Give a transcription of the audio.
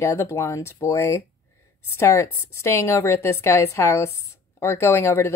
The blonde boy, starts staying over at this guy's house, or going over to